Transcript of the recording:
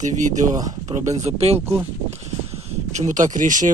Відео про бензопилку. Чому так рішив?